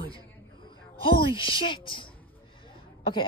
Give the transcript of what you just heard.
Holy shit. Okay.